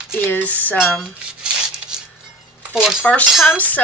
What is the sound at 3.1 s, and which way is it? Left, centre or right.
Speech, centre.